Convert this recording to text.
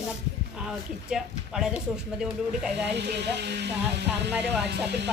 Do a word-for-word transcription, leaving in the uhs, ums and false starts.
Kit വളരെ സൂക്ഷ്മതയോടുകൂടി കൈകാര്യം ചെയ്ത് സാർമാർ വാട്സാപ്പിൽ.